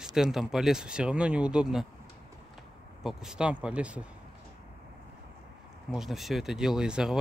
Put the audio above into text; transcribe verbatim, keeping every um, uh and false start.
С тентом по лесу все равно неудобно. По кустам, по лесу можно все это дело и взорвать.